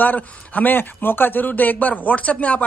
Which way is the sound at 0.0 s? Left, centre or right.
Left.